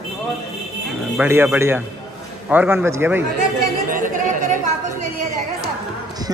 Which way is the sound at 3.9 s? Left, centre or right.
Right.